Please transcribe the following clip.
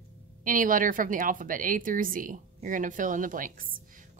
Any letter from the alphabet, A through Z. You're going to fill in the blanks.